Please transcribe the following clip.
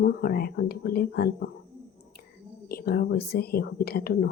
মই শৰাই এখন দিবলৈ ভাল পাওঁ। এইবাৰ অৱশ্যে সেই সুবিধাটো।